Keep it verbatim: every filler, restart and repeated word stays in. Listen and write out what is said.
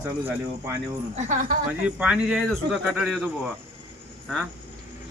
चालू झाले हो पाण्यावरून, म्हणजे पाणी द्यायचं सुद्धा कटाळ येतो बुवा. हा.